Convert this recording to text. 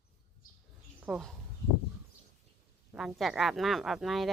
โอ้ หลังจากอาบน้ำอาบใน